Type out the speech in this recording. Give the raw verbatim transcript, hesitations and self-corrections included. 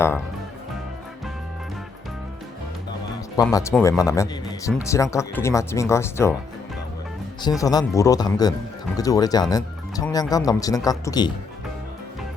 국밥 맛집은 웬만하면 김치랑 깍두기 맛집인 거 아시죠? 신선한 무로 담근, 담그지 오래지 않은 청량감 넘치는 깍두기.